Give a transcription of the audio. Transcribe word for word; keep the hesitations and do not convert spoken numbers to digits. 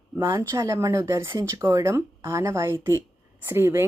మాంచాలమ్మను దర్శించుకోవడం ఆనవాయితీ. శ్రీ.